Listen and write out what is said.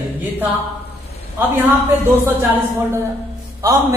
ये था। अब यहाँ पे 240 वोल्ट हो। अब।